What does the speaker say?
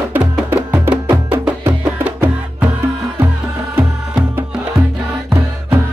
(no speech)